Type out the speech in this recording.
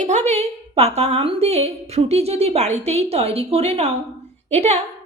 এভাবে পাকা আম দিয়ে ফ্রুটি যদি বাড়িতেই তৈরি করে নাও, এটা।